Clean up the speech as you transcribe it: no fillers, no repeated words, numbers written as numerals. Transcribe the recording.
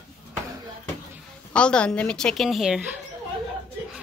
Hold on, let me check in here.